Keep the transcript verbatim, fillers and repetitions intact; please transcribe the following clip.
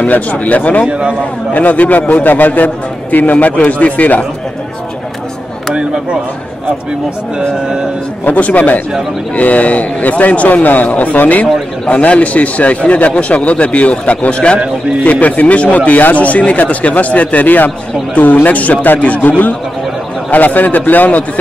Μιλάτε στο τηλέφωνο, ενώ δίπλα μπορείτε να βάλετε την micro ες ντι θύρα. Όπως είπαμε, επτά ιντσών οθόνη, ανάλυσης χίλια διακόσια ογδόντα επί οκτακόσια, και υπενθυμίζουμε ότι η Asus είναι η κατασκευάστρια εταιρεία του Nexus επτά της Google, αλλά φαίνεται πλέον ότι